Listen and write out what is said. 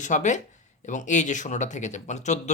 হবে এবং এই যে শূন্যটা থেকে যাবে, মানে 14।